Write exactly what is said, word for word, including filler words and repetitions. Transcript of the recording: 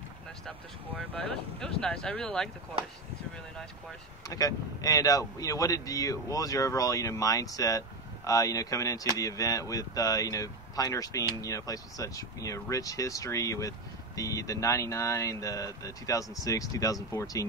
Messed up the score, but it was it was nice. I really like the course. It's a really nice course. Okay, and uh, you know, what did you? What was your overall you know mindset? Uh, you know, coming into the event with uh, you know Pinehurst being you know a place with such you know rich history with the the ninety-nine, the the two thousand six, two thousand fourteen.